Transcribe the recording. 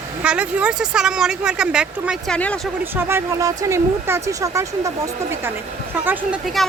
Hello viewers, আসসালামু আলাইকুম, welcome back to my channel. আশা করি সবাই ভালো আছেন। এই মুহূর্তে আছি সকাল সন্ধ্যা বস্ত্রবিতানে। সকাল সন্ধ্যা থেকে।